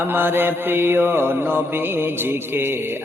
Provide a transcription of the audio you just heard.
আমার প্রিয় নবীজিকে।